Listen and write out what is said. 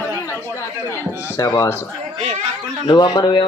శబాసు. నువ్వమ్మ నువ్వేం?